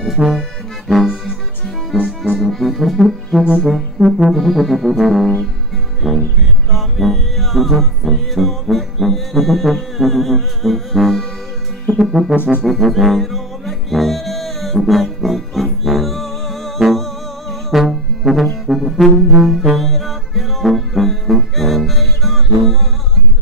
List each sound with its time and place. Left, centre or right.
0.2 s accordion: right
1.9 s music: centre
3.6 s brass instrument: centre
4.3 s music: centre
18.7 s brass instrument: centre